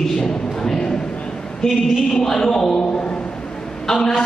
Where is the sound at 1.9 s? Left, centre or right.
Centre.